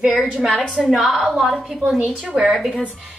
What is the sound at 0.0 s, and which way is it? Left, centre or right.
A woman's voice, centre.